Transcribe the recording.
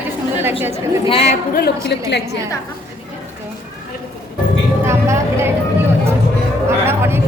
সুন্দর লাগছে আজকে। হ্যাঁ, পুরো লক্ষ্মী লক্ষ্মী লাগছে। তো আমরা এটা ভিডিও হচ্ছে, আমরা অনেক।